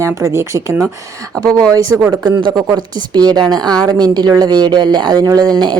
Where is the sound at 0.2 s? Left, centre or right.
Right.